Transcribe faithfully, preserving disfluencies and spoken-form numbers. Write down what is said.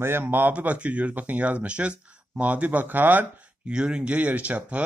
Veya mavi bakıyor diyoruz. Bakın yazmışız. Mavi bakar yörünge yarıçapı.